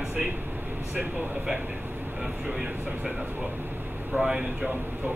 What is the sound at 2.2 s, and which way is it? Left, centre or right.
Speech, centre.